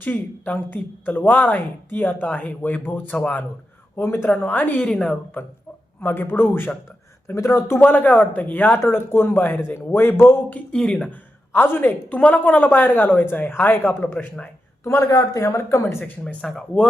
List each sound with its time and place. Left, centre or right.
0.0 s speech: centre
3.9 s speech: left
7.8 s speech: left
10.7 s speech: centre
11.1 s speech: left
14.8 s speech: left
16.2 s speech: centre